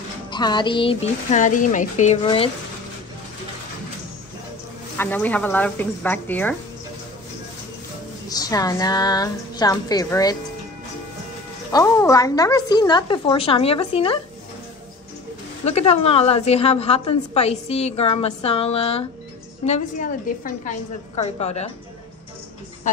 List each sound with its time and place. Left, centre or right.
0.3 s a woman's voice: centre
4.9 s a woman's voice: centre
8.3 s a woman's voice: centre
11.7 s a woman's voice: centre
15.6 s a woman's voice: centre